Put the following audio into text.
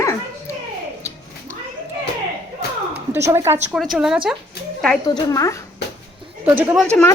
তো সবাই কাজ করে চলে গেছে, তাই তোজোর মা তোজোকে বলছে মা।